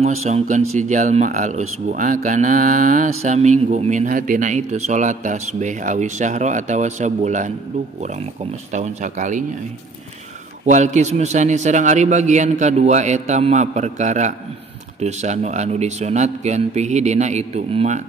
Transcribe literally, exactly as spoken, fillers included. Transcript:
Ngosongkeun si jalma al usbu'a kana saminggu min hatina itu salat tasbih awi sahro atawa sabulan. Duh, urang mah komo setahun sakalinya eh. Wal kismu sani sareng ari bagian kadua eta ma perkara tusanu anu disunatkeun fihi dina itu ma.